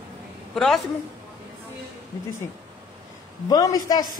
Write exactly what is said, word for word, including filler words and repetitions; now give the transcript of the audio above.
Próximo. vinte e cinco. Vamos estar